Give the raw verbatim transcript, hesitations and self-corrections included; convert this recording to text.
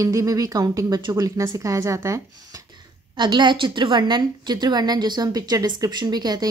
हिंदी में भी काउंटिंग बच्चों को लिखना सिखाया जाता है। अगला है चित्र वर्णन। चित्र वर्णन जिसे हम पिक्चर डिस्क्रिप्शन भी कहते हैं।